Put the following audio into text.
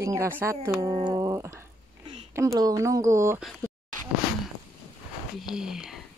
Tinggal satu. Cemplung nunggu. Iya.